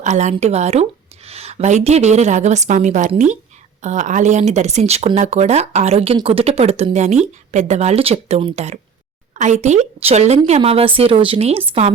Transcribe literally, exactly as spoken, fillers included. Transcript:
అలాంటి వారు వైద్య వీర రాఘవస్వామి వారిని ఆలయాన్ని దర్శించుకున్నా కూడా ఆరోగ్యం కుదుట పడుతుంది అని పెద్దవాళ్ళు చెప్తూ ఉంటారు. అయితే చొల్లంగి అమావాస్య రోజునే స్వామి.